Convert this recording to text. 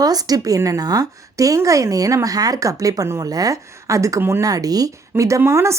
first tip என்னென்னா, தேங்காய் எண்ணெயை நம்ம ஹேருக்கு அப்ளை பண்ணுவோம்ல, அதுக்கு முன்னாடி மிதமான